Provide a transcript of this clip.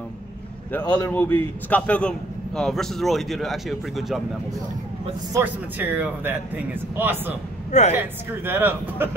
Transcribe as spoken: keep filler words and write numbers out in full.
The other movie, Scott Pilgrim uh, versus the World, he did actually a pretty good job in that movie though. But the source material of that thing is awesome. Right. Can't screw that up.